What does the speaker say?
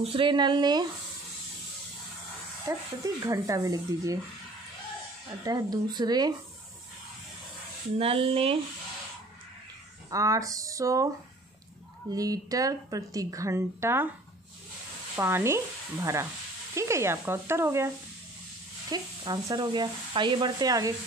दूसरे नल ने प्रति घंटा भी लिख दीजिए, अतः दूसरे नल ने 800 लीटर प्रति घंटा पानी भरा। ठीक है, ये आपका उत्तर हो गया। ठीक, आंसर हो गया। आइए बढ़ते हैं आगे।